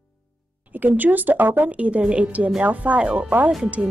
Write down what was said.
You can choose to open either the HTML file or the container.